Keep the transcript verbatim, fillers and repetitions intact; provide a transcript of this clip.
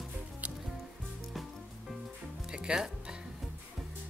Pick up.